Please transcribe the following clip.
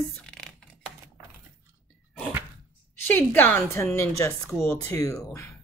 She'd gone to ninja school too.